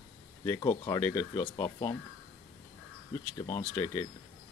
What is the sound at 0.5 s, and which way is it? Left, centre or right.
Speech, centre.